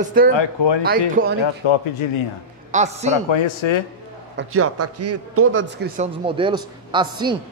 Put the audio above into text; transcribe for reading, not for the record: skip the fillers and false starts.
Duster Iconic é a top de linha. Assim, para conhecer. Aqui, ó, tá aqui toda a descrição dos modelos. Assim,